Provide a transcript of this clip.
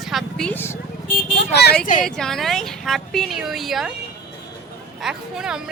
26, সবাইকে জানাই happy new year. এখন আমরা